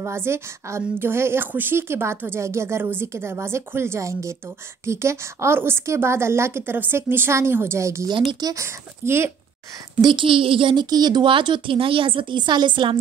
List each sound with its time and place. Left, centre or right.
0.0 s a woman's voice: right
8.1 s speech: right
8.5 s a woman's voice: right
10.0 s a woman's voice: right